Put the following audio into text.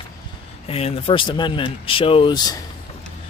And the First Amendment shows